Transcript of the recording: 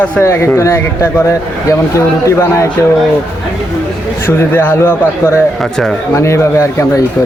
আছে, এক একজনে এক একটা করে, যেমন কেউ রুটি বানায়, কেউ সুজি দিয়ে হালুয়া পাক করে। আচ্ছা। মানে এইভাবে আর কি আমরা ই করি।